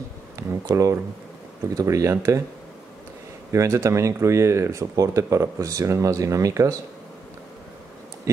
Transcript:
en un color un poquito brillante. Obviamente también incluye el soporte para posiciones más dinámicas.